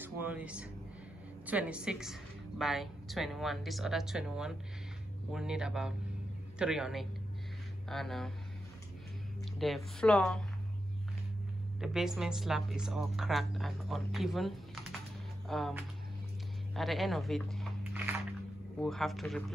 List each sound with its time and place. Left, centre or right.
0.0 s speech: centre
9.6 s speech: centre
11.8 s speech: centre